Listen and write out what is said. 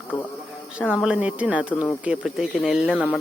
പക്ഷെ നമ്മൾ നെറ്റിനകത്ത് നോക്കിയപ്പോഴത്തേക്കിനെല്ലാം നമ്മുടെ.